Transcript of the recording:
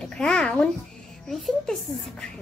The crown. I think this is a crown.